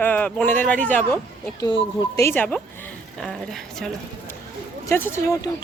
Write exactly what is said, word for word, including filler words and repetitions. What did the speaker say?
বোনেদের বাড়ি যাব, একটু ঘুরতেই যাব। আর চলো, চলো চলো, ওঠো।